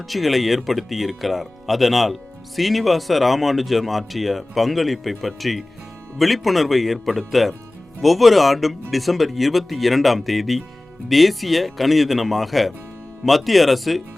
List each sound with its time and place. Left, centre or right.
0.1 s speech: centre